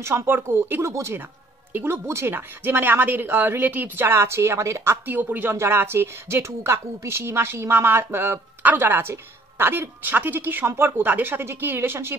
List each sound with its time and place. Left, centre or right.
0.0 s speech: right
5.0 s speech: right